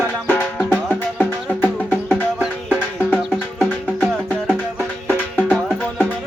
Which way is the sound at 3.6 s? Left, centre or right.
Centre.